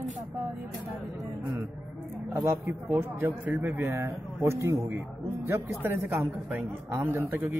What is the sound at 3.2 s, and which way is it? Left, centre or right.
A man's voice, right.